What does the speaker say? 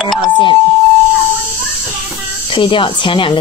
号线，推掉前两个。